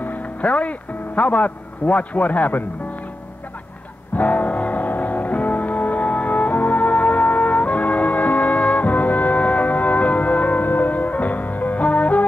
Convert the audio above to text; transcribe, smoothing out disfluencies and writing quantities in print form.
Harry, how about Watch What Happens?